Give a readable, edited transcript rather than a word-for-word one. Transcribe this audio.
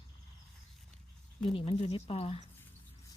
อยู่นี่มันอยู่ในป่า